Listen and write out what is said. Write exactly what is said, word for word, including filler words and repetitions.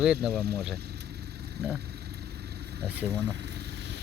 Видно вам може. Ну, ось воно.